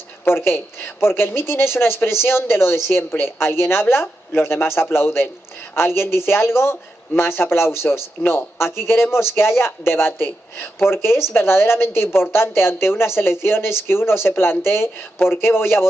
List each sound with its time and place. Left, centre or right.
0.2 s a woman's voice: left